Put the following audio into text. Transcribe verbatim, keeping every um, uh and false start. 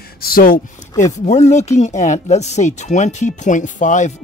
So if we're looking at, let's say, twenty point five.